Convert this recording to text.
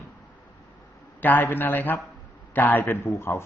กลายเป็นอะไรครับ กลายเป็นภูเขา